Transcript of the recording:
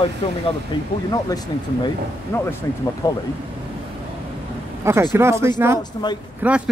Filming other people. You're not listening to me. You're not listening to my colleague. Okay, can I speak now? Can I speak?